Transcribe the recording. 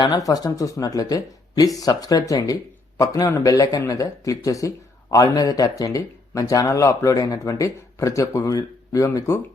Channel first time చూస్తున్నట్లయితే please subscribe చేయండి. పక్కనే ఉన్న బెల్ ఐకాన్ మీద క్లిక్ చేసి ఆల్ మీద ట్యాప్ చేయండి. మన ఛానల్లో అప్లోడ్ అయినటువంటి ప్రతి ఒక్క వీడియో మీకు.